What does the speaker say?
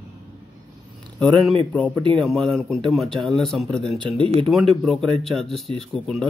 ఎవరైనా మీ ప్రాపర్టీని అమ్మాలనుకుంటే మా ఛానల్ని సంప్రదించండి. ఎటువంటి బ్రోకరేజ్ ఛార్జెస్ తీసుకోకుండా.